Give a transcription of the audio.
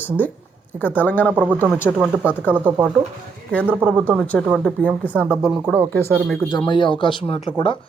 ఇక తెలంగాణ ప్రభుత్వం ఇచ్చేటువంటి పథకాలతో పాటు కేంద్ర ప్రభుత్వం ఇచ్చేటువంటి PM Kisan డబ్బులను కూడా ఒకేసారి మీకు జమ అయ్యే అవకాశం ఉన్నట్లు కూడా.